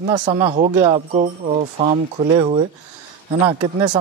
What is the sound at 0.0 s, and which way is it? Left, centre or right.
Speech, centre.